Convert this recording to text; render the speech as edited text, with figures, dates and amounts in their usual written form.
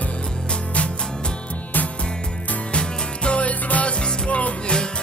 Кто из вас вспомнит?